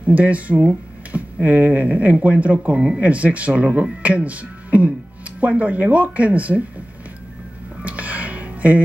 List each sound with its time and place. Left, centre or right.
0.0 s speech: right
7.8 s music: right